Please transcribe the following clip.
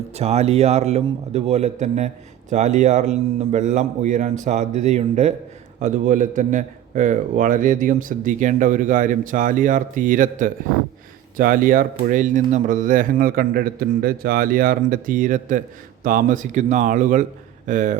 ചാലിയാറിലും അതുപോലെ തന്നെ ചാലിയാറിൽ നിന്നും വെള്ളം ഉയരാൻ സാധ്യതയുണ്ട്. അതുപോലെ തന്നെ വളരെയധികം ശ്രദ്ധിക്കേണ്ട ഒരു കാര്യം, ചാലിയാർ തീരത്ത് ചാലിയാർ പുഴയിൽ നിന്ന് മൃതദേഹങ്ങൾ കണ്ടെടുത്തിട്ടുണ്ട്. ചാലിയാറിന്റെ തീരത്ത് താമസിക്കുന്ന ആളുകൾ.